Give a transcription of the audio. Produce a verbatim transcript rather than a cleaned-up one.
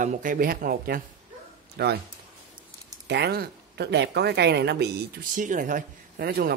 Một cây bê hát một nha. Rồi cán rất đẹp, có cái cây này nó bị chút xíu chỗ này thôi. Nói chung là.